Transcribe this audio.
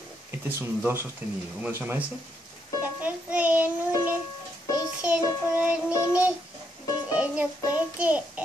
Este es un do sostenido. ¿Cómo se llama ese?